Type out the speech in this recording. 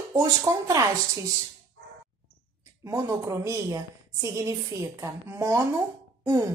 Os contrastes. Monocromia significa mono, um.